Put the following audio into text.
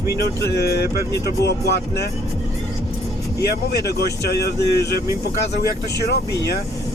Minut, pewnie to było płatne. I ja mówię do gościa, żeby mi pokazał, jak to się robi, nie?